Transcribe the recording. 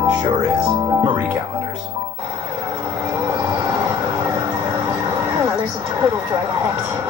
Sure is. Marie Callender's. My mother's a total drug addict.